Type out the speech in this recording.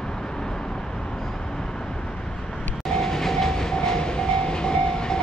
(no speech)